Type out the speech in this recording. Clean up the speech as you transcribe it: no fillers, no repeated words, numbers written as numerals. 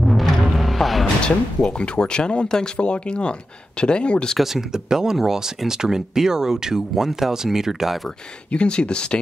Hi, I'm Tim. Welcome to our channel and thanks for logging on. Today we're discussing the Bell & Ross Instrument BR02 1000 meter diver. You can see the